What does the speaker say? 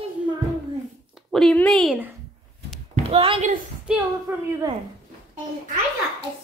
Is my one. What do you mean? Well, I'm gonna steal it from you then. And I got a